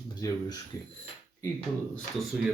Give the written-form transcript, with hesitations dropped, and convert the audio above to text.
Dwie łyżki. I tu stosuję.